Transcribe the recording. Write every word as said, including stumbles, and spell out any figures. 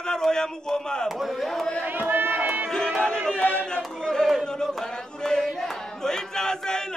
Akaroya mukoma. Zviri nani ndiende kure, ndonogara kure. Ndoita sei?